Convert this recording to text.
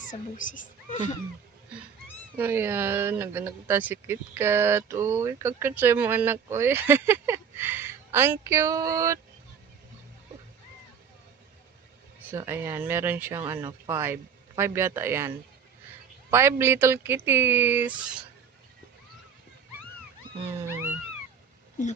Sa busis. Ayan, naganagta si KitKat. Uy, kakut sa mo anak, uy. Ang cute. So, ayan, meron siyang ano, 5. 5 yata yan. 5 little kitties.